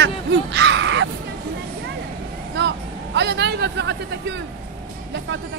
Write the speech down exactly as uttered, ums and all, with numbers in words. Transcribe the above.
Non. Ah, il y en a un, il va faire un tête à queue. Il a fait un tête à